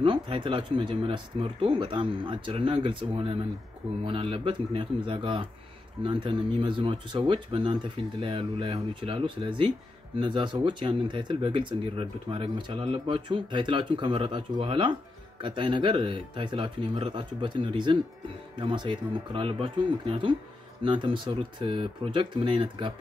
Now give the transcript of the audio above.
ነው። Title ኣችሁን መጀመሪያ ስትመርጡ በጣም አጭርና ግልጽ በሆነ መልኩ መሆን አለበት። ምክንያቱም እዛ ጋር እናንተን የሚመዝኗችሁ ሰዎች በእናንተ field ላይ ያሉ ላይሆኑ ይችላሉ። ስለዚህ እነዛ ሰዎች ያንን title በግልጽ እንዲረዱት ማድረግ መቻል አለባችሁ። Title ኣችሁን ከመረጣችሁ በኋላ ቀጣይ ነገር title ኣችሁን የመረጣችሁበትን reason ለማሳየት መሞከር አለባችሁ። ምክንያቱም እናንተ የምትሰሩት ፕሮጀክት ምን አይነት gap